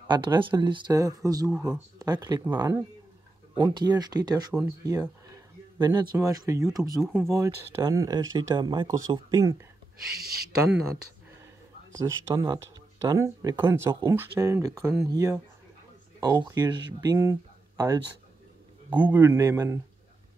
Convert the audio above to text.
Adresseliste für Suche. Da klicken wir an und hier steht ja schon hier, wenn ihr zum Beispiel YouTube suchen wollt, dann steht da Microsoft Bing Standard. Das ist Standard. Dann, wir können es auch umstellen, wir können hier auch hier Bing als Google nehmen.